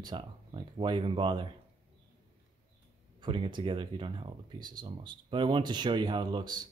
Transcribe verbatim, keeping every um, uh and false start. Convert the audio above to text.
Futile. Like, why even bother putting it together if you don't have all the pieces almost? But I want to show you how it looks.